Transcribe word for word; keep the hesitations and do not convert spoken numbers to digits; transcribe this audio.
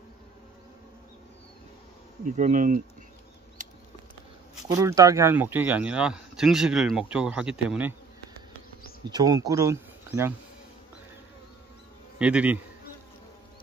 이거는 꿀을 따게 할 목적이 아니라 증식을 목적으로 하기 때문에 이 좋은 꿀은 그냥 얘들이.